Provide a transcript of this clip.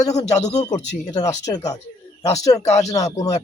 যখন জাদুঘর করছি, এটা রাষ্ট্রের কাজ, রাষ্ট্রের কাজ না কোনো।